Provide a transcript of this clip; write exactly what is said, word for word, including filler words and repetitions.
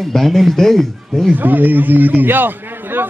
Band name's Dazed. Dazed, D A Z E D. Yo.